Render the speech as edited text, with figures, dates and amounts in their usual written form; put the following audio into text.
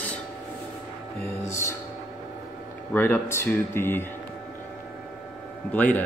Is right up to the blade